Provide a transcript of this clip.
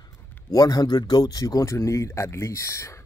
100 goats, you're going to need at least